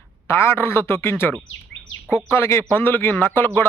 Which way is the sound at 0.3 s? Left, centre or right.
Left.